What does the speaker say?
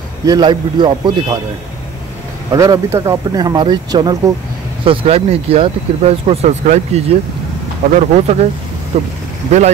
ये live video आपको दिखा रहे हैं। अगर अभी तक आपने हमारे इस चैनल को सब्सक्राइब नहीं किया है तो कृपया इसको सब्सक्राइब कीजिए। अगर हो सके तो बेल।